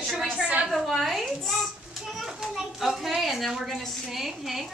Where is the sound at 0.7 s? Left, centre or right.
Centre.